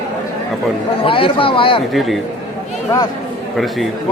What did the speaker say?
आपण इझिली फरशी.